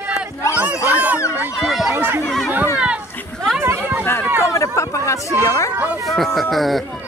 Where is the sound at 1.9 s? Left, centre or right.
Right.